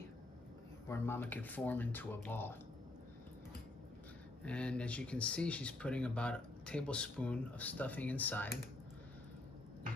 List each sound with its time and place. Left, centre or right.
0.8 s speech: centre
4.5 s speech: centre